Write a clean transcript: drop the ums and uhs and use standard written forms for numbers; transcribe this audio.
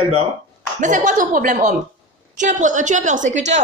Mais c'est quoi ton problème, homme? Tu es un persécuteur.